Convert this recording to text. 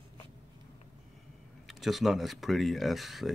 Just not as pretty as